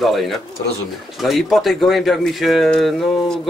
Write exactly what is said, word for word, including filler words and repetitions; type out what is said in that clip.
Dalej, nie? Rozumiem. No i po tych gołębiach mi się, no,